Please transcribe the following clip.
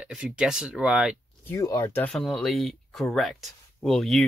If you guess it right, you are definitely correct. Will you?